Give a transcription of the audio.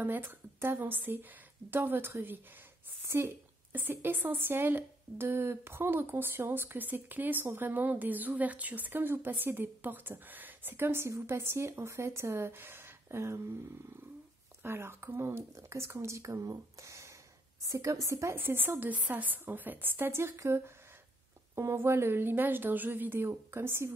Permettre d'avancer dans votre vie. C'est essentiel de prendre conscience que ces clés sont vraiment des ouvertures. C'est comme si vous passiez des portes. C'est comme si vous passiez en fait... Alors, qu'est-ce qu'on me dit comme mot? C'est une sorte de sas en fait. C'est-à-dire que on m'envoie l'image d'un jeu vidéo, comme si vous